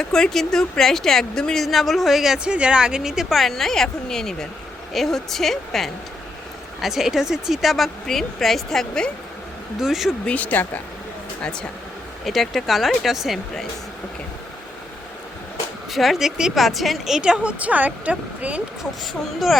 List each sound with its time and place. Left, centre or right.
0.0 s speech: centre
9.8 s speech: centre
10.2 s speech: left
11.4 s speech: centre
12.2 s speech: centre
15.9 s speech: centre
17.2 s a woman's voice: centre